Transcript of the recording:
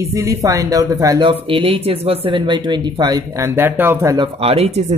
Easily find out the value of LHS was 7 by 25 and that of value of RHS is